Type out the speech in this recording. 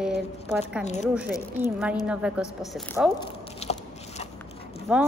płatkami róży i malinowego z posypką.